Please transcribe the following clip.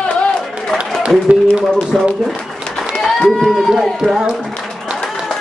We've been New Model Soldier. We've been a great crowd.